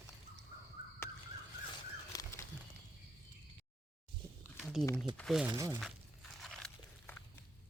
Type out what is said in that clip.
ดินเห็ดแป้งบ่นี่